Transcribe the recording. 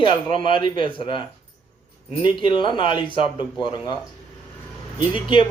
அல்ற மாதிரி பேசுகிறேன். இன்னைக்கு இல்லைன்னா நாளைக்கு சாப்பிட்டு போகிறேங்க. இதுக்கே.